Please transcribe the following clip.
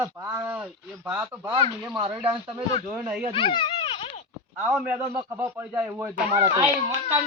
ભા, એ ભા તો ભા, એ મારો ડાન્સ તમે તો જોયો નહીં હજુ. આવો મેદાનમાં ખબર પડી જાય એવું હોય તમારે તો. આ મોટા.